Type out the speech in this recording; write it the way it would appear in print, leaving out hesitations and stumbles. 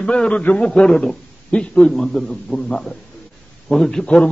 Orucumu korudum. Hiç duymadınız bunları. Orucu koruma.